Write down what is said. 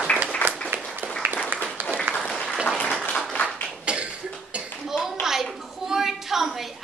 Oh, my poor tummy.